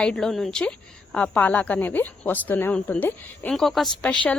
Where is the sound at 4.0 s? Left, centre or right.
Centre.